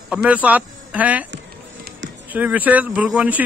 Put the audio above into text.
अब मेरे साथ हैं श्री विशेष भृगुवंशी।